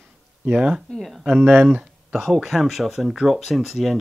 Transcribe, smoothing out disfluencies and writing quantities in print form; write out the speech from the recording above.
Yeah? Yeah. And then the whole camshaft then drops into the engine.